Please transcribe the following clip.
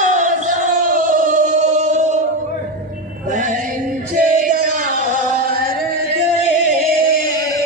पंचदार.